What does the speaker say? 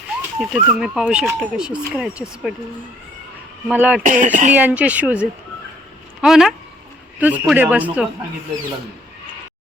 इथे तुम्ही पाहू शकता कसे स्क्रॅचेस पडले. मला वाटतं हे श्लियांचे शूज आहेत, हो ना? तूच पुढे बसतो. सांगितलंय तुला मी.